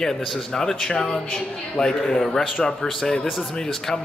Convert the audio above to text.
Again, this is not a challenge like a restaurant per se. This is me just coming